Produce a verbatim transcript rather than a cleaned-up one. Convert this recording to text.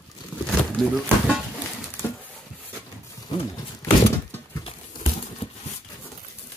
Middle. Ooh.